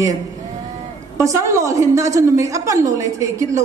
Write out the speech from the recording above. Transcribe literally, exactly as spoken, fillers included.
Pasal lol hin na chun me apan lo le the kit lo.